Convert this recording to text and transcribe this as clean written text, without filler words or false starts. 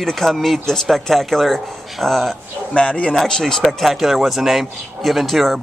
You to come meet the spectacular Maddie, and actually spectacular was a name given to her.